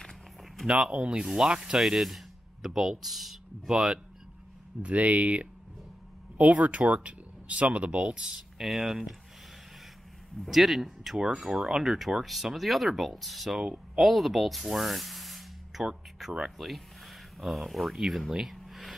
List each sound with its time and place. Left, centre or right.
0.7 s speech: right
1.2 s speech: centre
1.8 s speech: centre
4.8 s speech: right
8.8 s speech: centre
10.5 s speech: centre
11.1 s speech: centre
11.8 s speech: centre
16.5 s speech: centre
18.4 s a sound: centre